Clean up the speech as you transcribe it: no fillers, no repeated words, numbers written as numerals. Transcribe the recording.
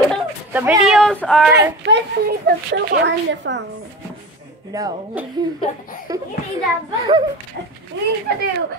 The videos are. Wait, first you need to poop on the phone. No. You need to poop. You need to do.